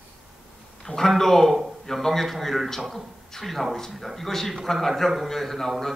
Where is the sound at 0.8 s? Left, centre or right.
Centre.